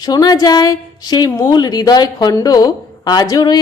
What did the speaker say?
শোনা যায় সেই মূল হৃদয় খণ্ড আজও।